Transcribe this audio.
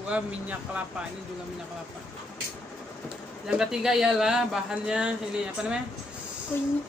Minyak kelapa, ini juga minyak kelapa. Yang ketiga ialah bahannya ini apa namanya? Kunyit.